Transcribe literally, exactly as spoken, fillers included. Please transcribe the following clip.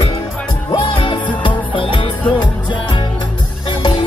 Was a buffalo soldier.